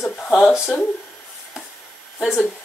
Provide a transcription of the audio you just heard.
A person. There's a